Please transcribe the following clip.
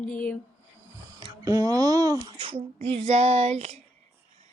Çok güzel.